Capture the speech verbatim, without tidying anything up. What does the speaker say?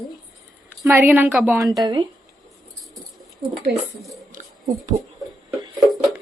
మరిగినాక బాగుంటుంది. ఉప్పు వేస్తాం. ఉప్పు.